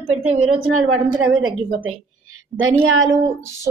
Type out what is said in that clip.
పెడితే విరోచనాలు వాటంతట అవే తగ్గిపోతాయి. ధనియాలు,